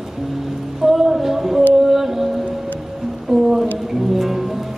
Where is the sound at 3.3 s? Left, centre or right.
Centre.